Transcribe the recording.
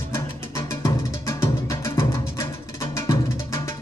(no speech)